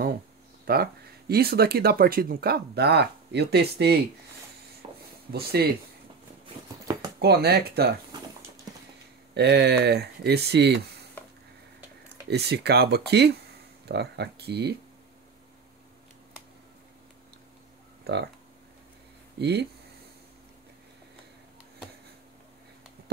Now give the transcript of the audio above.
Tá? Isso daqui dá partida no carro? Dá. Eu testei. Você conecta esse cabo aqui, tá? Aqui, tá? E